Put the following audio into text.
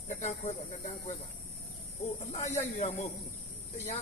နှစ်တန်းခွဲသွားနှစ်တန်းခွဲသွားဟိုအလှရိုက်နေတာမဟုတ်ဘူးတရား။